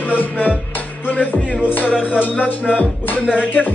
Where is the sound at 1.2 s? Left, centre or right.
Left.